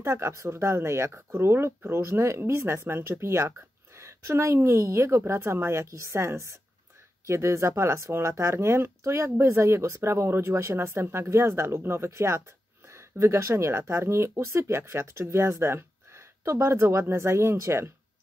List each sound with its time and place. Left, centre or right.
0.0 s speech: right